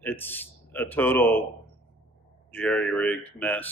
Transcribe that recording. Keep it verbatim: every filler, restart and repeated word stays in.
It's a total jerry-rigged mess.